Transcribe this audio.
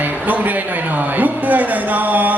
ลูกเดือยหน่อย ลูกเดือยหน่อย